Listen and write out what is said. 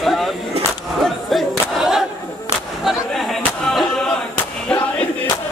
रहना।